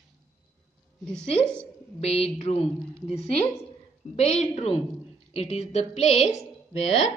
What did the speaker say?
This is bedroom. This is bedroom. It is the place where